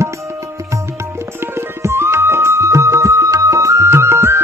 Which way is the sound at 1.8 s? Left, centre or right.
Right.